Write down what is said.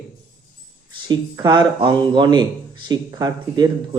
শিক্ষার অঙ্গনে শিক্ষার্থীদের।